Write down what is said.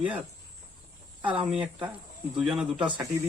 আর আমি একটা, দুজনে দুটা সাটিয়ে।